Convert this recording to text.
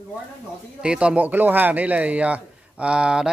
Thì toàn bộ cái lô hàng đây là đây.